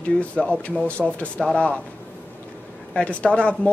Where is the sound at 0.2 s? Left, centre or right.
Left.